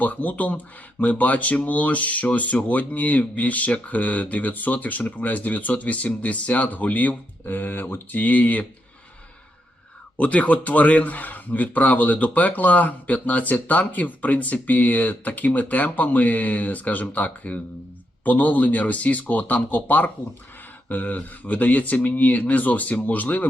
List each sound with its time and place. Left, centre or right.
0.0 s speech: left
10.2 s speech: left